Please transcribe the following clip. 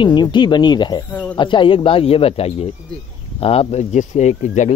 न्यूटी बनी रहे। हाँ, मतलब अच्छा एक बात ये बताइए, आप जिस एक जगह।